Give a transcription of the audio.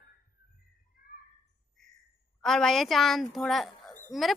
और भाई ये चांद थोड़ा मेरे।